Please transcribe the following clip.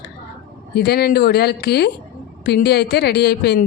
ఇదేనండి వడియాలకి పిండి అయితే రెడీ అయిపోయింది.